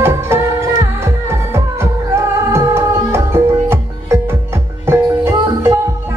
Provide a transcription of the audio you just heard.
Taman Asmara.